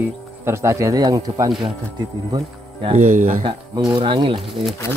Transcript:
Terus tadi aja yang depan juga sudah ditimbun ya, agak mengurangi lah itu ya.